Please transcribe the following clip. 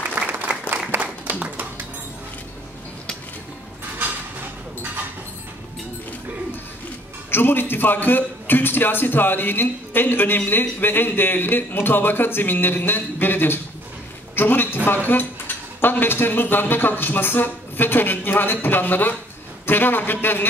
Cumhur İttifakı, Türk siyasi tarihinin en önemli ve en değerli mutabakat zeminlerinden biridir. Cumhur İttifakı, 15 Temmuz darbe kalkışması, FETÖ'nün ihanet planları, terör örgütlerinin